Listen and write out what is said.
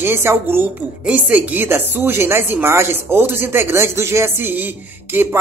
Ao grupo. Em seguida, surgem nas imagens outros integrantes do GSI que